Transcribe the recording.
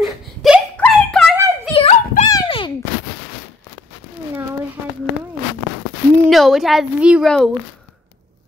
This credit card has zero balance! No, it has 9. No, it has zero.